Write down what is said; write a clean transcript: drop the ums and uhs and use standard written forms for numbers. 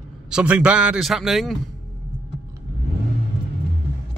Something bad is happening.